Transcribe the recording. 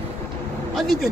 I think.